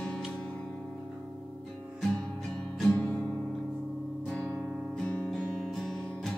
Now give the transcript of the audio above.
(no speech)